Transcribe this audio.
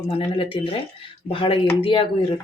ಮನೆಯಲ್ಲೇ ತಿಂದರೆ ಬಹಳ ಹೆಲ್ದಿಯಾಗೂ ಇರುತ್ತೆ.